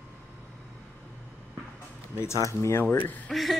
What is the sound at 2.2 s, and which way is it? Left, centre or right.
Speech, left.